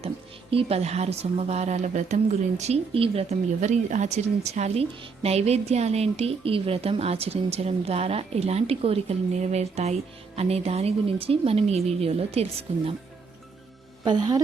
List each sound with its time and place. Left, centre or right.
0.5 s speech: right
14.0 s speech: centre